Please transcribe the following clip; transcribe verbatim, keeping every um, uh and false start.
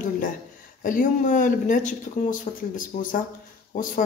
لله. اليوم البنات جبت لكم وصفه البسبوسه، وصفه.